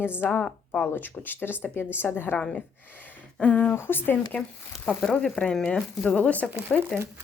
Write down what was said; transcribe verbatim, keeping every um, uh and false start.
За палочку чотириста п'ятдесят грамів. Е, Хустинки, паперові премії. Довелося купити.